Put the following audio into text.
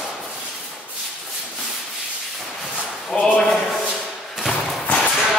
Oh, yes.